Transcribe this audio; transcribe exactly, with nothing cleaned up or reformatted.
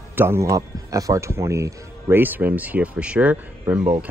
Dunlop F R twenty race rims here for sure. Brembo.